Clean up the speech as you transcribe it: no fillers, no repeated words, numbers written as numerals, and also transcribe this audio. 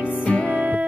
Say.